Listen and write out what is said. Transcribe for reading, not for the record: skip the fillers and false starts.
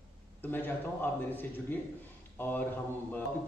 तो मैं चाहता हूँ आप मेरे से जुड़िए और हम।